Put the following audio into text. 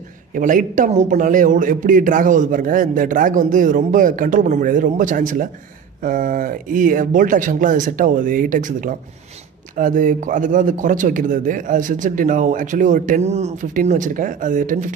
இப்போ லைட்டாக மூவ் பண்ணாலே எப்படி ட்ராக் ஆகுது பாருங்கள். இந்த ட்ராக் வந்து ரொம்ப கண்ட்ரோல் பண்ண முடியாது, ரொம்ப சான்ஸ் இல்லை. போல்ட் ஆக்ஷனுக்குலாம் அது செட் ஆகுது 8x இதுக்கெலாம். அதுக்கு தான் அது குறைச்சி வைக்கிறது. அது சென்சிட்டிவிட்டி நான் ஆக்சுவலி ஒரு 10 15 வச்சுருக்கேன். அது 10 15.